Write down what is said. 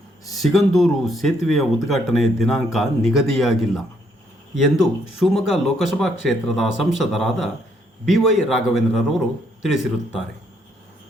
ಸಿಗಂದೂರು ಸೇತುವೆಯ ಉದ್ಘಾಟನೆ ದಿನಾಂಕ ನಿಗದಿಯಾಗಿಲ್ಲ ಎಂದು ಶಿವಮೊಗ್ಗ ಲೋಕಸಭಾ ಕ್ಷೇತ್ರದ ಸಂಸದರಾದ BY ರಾಘವೇಂದ್ರರವರು ತಿಳಿಸಿರುತ್ತಾರೆ.